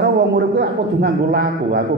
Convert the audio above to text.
Wong urip kuwi kudu nganggo laku. Aku.